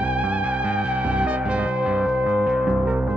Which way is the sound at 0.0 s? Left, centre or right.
Right.